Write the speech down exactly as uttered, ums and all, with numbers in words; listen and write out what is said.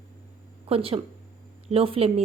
కొంచెం లో ఫ్లేమ్ మీద.